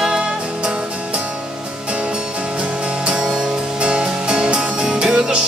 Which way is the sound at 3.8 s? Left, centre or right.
Right.